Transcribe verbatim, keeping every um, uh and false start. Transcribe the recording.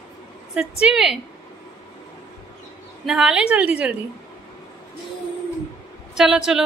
सच्ची में नहा लें जल्दी जल्दी। चलो चलो।